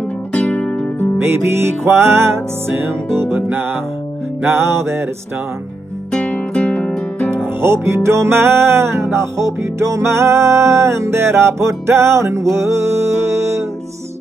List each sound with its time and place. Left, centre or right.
0.3 s music: left
1.2 s music: right
4.5 s music: right
6.1 s music: left
7.6 s music: right